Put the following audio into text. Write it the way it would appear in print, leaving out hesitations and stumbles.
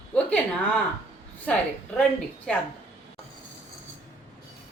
ఓకేనా? సరే రండి చేద్దాం.